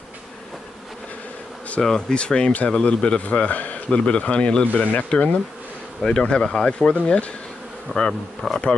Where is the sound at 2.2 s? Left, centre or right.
Left.